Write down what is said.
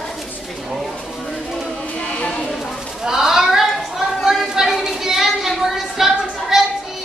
All right, scoreboard is ready to begin, and we're going to start with the red team.